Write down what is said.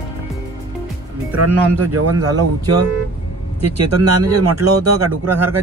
मित्रांनो, आमचं जेवण झालं उच्च. ते चेतन दानाचे म्हटलं होतं का डुकरासारखं.